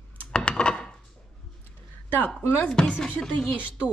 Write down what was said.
Так, у нас здесь вообще-то есть что?